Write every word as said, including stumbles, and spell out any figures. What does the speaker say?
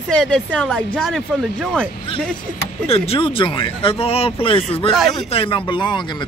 Said that sound like Johnny from the joint. The Jew joint of all places, but Like, everything don't belong in the